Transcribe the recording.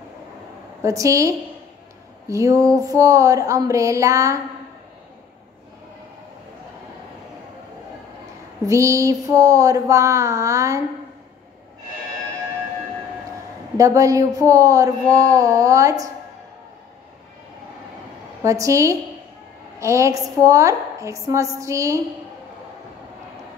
પછી U for umbrella, V for van, W for watch. પછી X for Xmas tree.